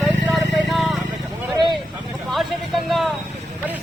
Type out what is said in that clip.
వైద్యురాలపైన మరి పాశవికంగా మరి.